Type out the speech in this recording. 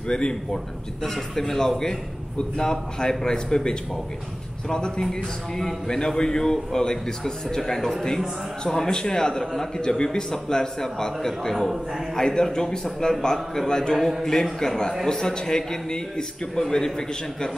Very important. जितना सस्ते में लाओगे उतना आप हाई प्राइस पे बेच पाओगे। So now the thing is कि whenever you like discuss such a kind of thing, so हमेशा याद रखना कि जब भी सप्लायर से आप बात करते हो, आइदर जो भी सप्लायर बात कर रहा है, जो वो क्लेम कर रहा है वो सच है कि नहीं, इसके ऊपर वेरिफिकेशन करना।